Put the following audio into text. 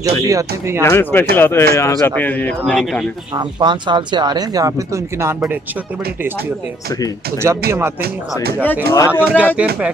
जब भी आते हैं यहाँ स्पेशल आते हैं, यहाँ से आते हैं ये नान खाने। हम 5 साल से आ रहे हैं यहाँ पे, तो इनके नान बड़े अच्छे होते हैं, बड़े टेस्टी होते हैं। सही। तो जब भी हम आते हैं ये खा के जाते हैं, खा के भी जाते हैं।